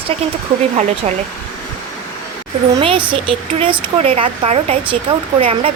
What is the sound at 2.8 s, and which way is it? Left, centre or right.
Speech, centre.